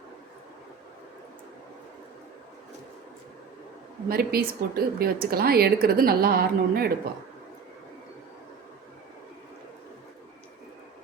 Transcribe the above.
இந்த மாதிரி பீஸ் போட்டு இப்படி வச்சுக்கலாம். எடுக்கிறது நல்லா ஆறணுன்னு எடுப்போம்.